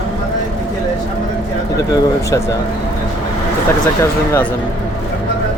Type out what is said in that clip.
I dopiero go wyprzedza. To tak za każdym razem.